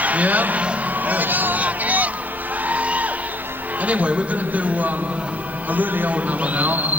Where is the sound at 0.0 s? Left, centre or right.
Right.